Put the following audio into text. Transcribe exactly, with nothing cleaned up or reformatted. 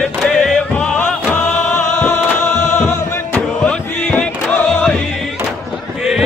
देवा।